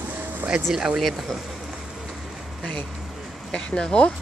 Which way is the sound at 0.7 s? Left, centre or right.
Centre.